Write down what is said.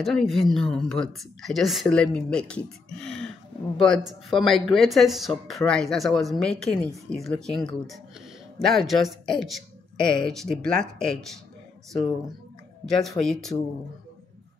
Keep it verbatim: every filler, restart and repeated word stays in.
I don't even know, but I just said, let me make it. But for my greatest surprise, as I was making it, it's looking good. That's just edge, edge, the black edge. So just for you to.